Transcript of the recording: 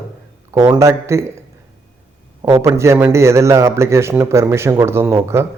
Contact open ചെയ്യാൻ വേണ്ടി ഏതെല്ലാം ആപ്ലിക്കേഷന് പെർമിഷൻ കൊടുത്തെന്ന് നോക്കുക.